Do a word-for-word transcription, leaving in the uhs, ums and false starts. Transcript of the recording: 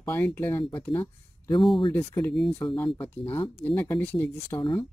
பாயிண்டில் நான் பார்த்தீங்கன்னா ரிமூவபிள் டிஸ்கண்டினியூன்னு சொல்லணும்னு பார்த்தீங்கன்னா என்ன கண்டிஷன் எக்ஸிஸ்ட் ஆகணும்னு.